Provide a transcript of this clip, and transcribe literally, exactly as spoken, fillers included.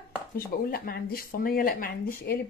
مش بقول لا ما عنديش صينية، لا ما عنديش قالب.